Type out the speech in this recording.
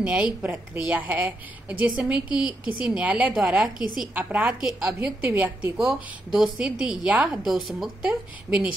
न्यायिक प्रक्रिया है जिसमें कि किसी न्यायालय द्वारा किसी अपराध के अभियुक्त व्यक्ति को दोषसिद्ध या दोषमुक्त।